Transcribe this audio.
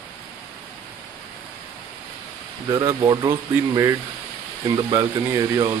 There are wardrobes being made in the balcony area also.